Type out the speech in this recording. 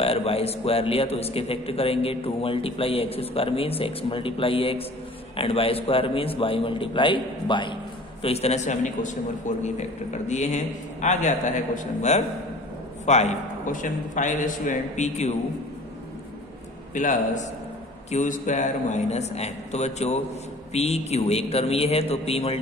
Y square लिया तो इसके फैक्टर करेंगे 2 multiply x square means x multiply x and y square means y multiply y। तो इस तरह से हमने क्वेश्चन नंबर 4 के फैक्टर कर दिए हैं। आगे आता है question number 5। Question 5 student, P Q plus Q square minus n। तो बच्चों पी क्यू एक टर्म ये है तो पी।